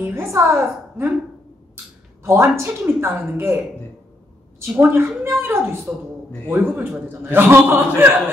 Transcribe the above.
이 회사는 더한 책임이 따르는 게 직원이 한 명이라도 있어도 월급을 줘야 되잖아요. 그렇죠.